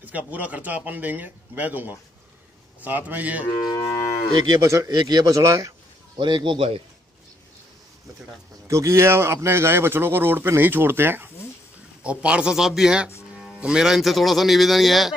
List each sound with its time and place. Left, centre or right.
0.0 s speech: centre
3.6 s moo: left
4.6 s a man's voice: right
6.1 s a man's voice: right
8.6 s speech: right
12.0 s a man's voice: centre